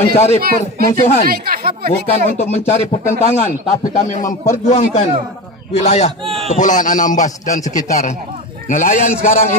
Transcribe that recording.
Mencari permusuhan, bukan untuk mencari pertentangan, tapi kami memperjuangkan wilayah Kepulauan Anambas dan sekitar. Nelayan sekarang.